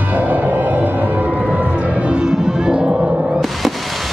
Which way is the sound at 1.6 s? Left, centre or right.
Right.